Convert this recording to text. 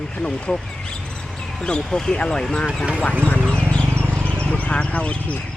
ขนมครก ขนมครกนี่อร่อยมากนะ หวานมัน ลูกค้าเข้าที่